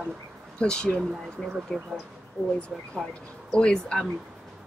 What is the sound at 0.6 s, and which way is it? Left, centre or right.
Speech, centre.